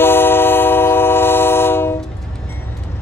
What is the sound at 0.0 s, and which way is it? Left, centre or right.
Train, left.